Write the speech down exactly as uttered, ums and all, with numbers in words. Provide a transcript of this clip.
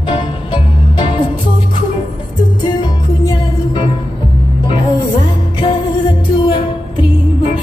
O porco do teu cunhado, a vaca da tua prima.